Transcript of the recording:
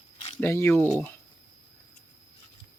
ได้อยู่